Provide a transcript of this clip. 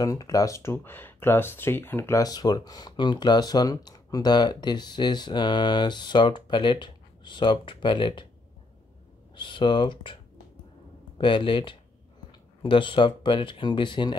Class 2, class 3 and class 4. In class 1, this is soft palate, soft palate, soft palate. The soft palate can be seen.